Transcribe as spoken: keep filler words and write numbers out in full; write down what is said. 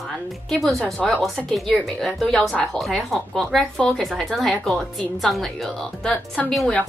基本上所有我識嘅 year mate 咧都休晒學。喺韓國 Reg Four 其實係真係一個戰爭嚟㗎咯，覺得身邊會有。